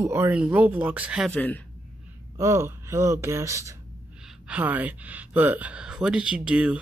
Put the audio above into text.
Are in Roblox heaven. Oh, hello, guest. Hi, but what did you do?